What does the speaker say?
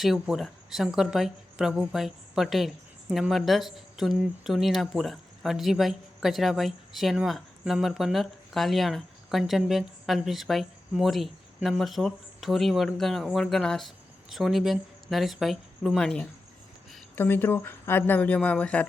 Shivpura Shankarbhai Prabhubhai Patel. Number 10 Chuninapura Harjibhai Kacharabhai Senva. Number 15 Kaliyana Kanchanben Alpeshbhai Mori. Number 16 Thori Vadganas Soniben Nareshbhai Dumaniya. તો મિત્રો, આજના વિડીયોમાં બસ.